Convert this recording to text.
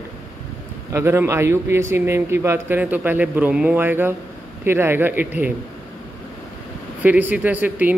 अगर हम IUPAC name की बात करें तो पहले ब्रोमो आएगा, फिर आएगा इथेन, फिर इसी तरह से 3।